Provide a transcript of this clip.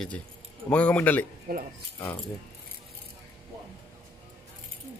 Sige. Umaga ka magdali. Wala. Ah, okay.